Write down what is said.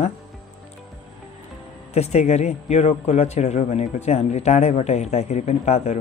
त्यस्तै गरी यो रोगको लक्षणहरू भनेको चाहिँ हामीले टाढैबाट हेर्दाखेरि पनि पातहरू।